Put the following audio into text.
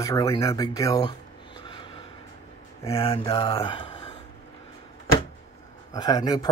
It's really no big deal. And I've had no